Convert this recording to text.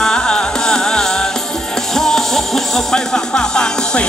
ห่อหมกถุงเอาไปฝากป้าป้าเส